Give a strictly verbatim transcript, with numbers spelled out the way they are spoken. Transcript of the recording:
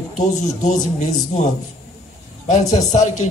Todos os doze meses do ano. Mas é necessário que